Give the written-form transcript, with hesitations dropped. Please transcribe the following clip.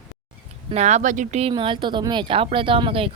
અને આ બાજુ ટીવીમાં હાલતો તો મેચ, આપણે તો આમાં કંઈ.